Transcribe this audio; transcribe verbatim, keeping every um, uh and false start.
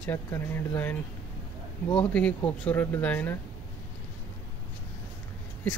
Check करें design, बहुत ही खूबसूरत डिज़ाइन है। इस।